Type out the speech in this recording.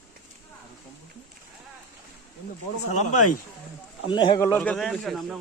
সালাম ভাই, আপনি হেগো লগে যান।